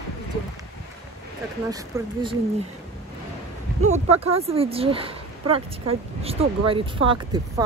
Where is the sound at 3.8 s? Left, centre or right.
Right.